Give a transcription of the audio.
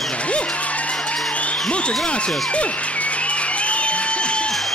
Woo! Muchas gracias. Woo!